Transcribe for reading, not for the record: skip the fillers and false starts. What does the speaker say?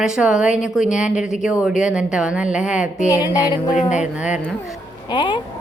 Show കഴിഞ്ഞ് കുഞ്ഞൻ എന്റെ അടുത്തേക്ക് ഓടി വന്നിട്ട് അവൻ നല്ല ഹാപ്പി ആയിരുന്നു, ഞാനും കൂടി ഉണ്ടായിരുന്നു കാരണം.